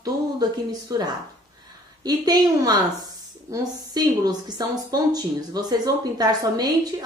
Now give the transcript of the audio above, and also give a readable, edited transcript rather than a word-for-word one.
Tudo aqui misturado. E tem uns símbolos que são uns pontinhos. Vocês vão pintar somente